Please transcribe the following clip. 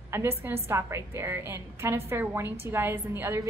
I'm just gonna stop right there, and kind of fair warning to you guys, in the other